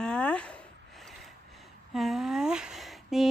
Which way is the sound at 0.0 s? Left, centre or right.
Centre.